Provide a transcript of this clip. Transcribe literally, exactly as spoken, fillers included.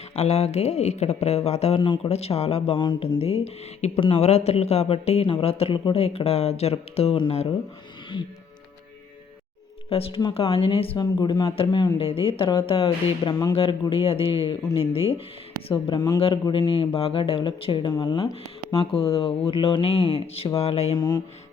అలాగే ఇక్కడ ప్ర వాతావరణం కూడా చాలా బాగుంటుంది. ఇప్పుడు నవరాత్రులు కాబట్టి నవరాత్రులు కూడా ఇక్కడ జరుపుతూ ఉన్నారు. ఫస్ట్ మాకు ఆంజనేయ స్వామి గుడి మాత్రమే ఉండేది. తర్వాత అది బ్రహ్మంగారి గుడి అది ఉండింది. సో బ్రహ్మంగారి గుడిని బాగా డెవలప్ చేయడం వలన మాకు ఊర్లోనే శివాలయము.